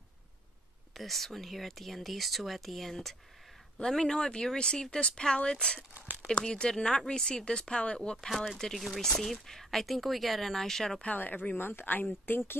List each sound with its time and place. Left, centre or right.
0.9 s speech: centre
5.9 s a sound: right
6.3 s speech: centre
8.5 s speech: centre
11.1 s speech: left